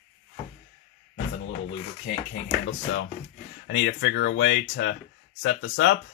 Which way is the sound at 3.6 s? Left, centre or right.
Left.